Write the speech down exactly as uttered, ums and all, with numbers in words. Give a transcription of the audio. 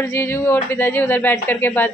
जीजू और पिताजी उधर बैठ करके बात।